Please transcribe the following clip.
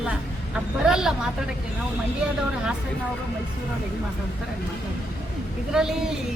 ಅದು ಬರಲ್ಲ ಮಾತಾಡೋಕ್ಕೆ. ನಾವು ಮಂಡ್ಯದವರು, ಹಾಸನವರು, ಮೈಸೂರವ್ರು ಹೆಂಗೆ ಮಾತಾಡ್ತಾರೆ ಹಂಗೆ ಮಾತಾಡ್ತಾರೆ. ಇದರಲ್ಲಿ.